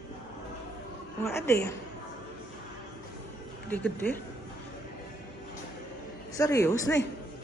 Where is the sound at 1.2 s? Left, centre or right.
Centre.